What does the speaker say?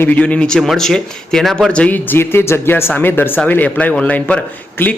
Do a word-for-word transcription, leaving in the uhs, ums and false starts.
વિડીયોની નીચે મળશે. તેના પર જઈ જે તે જગ્યા સામે દર્શાવેલ એપ્લાય ઓનલાઈન પર ક્લિક.